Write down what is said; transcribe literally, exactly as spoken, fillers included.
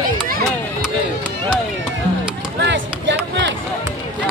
Mas, jangan Mas.